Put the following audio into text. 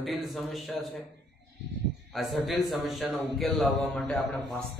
જટિલ સમસ્યા છે. આ જટિલ સમસ્યાનો ઉકેલ લાવવા માટે આપણે વાસ્તવિક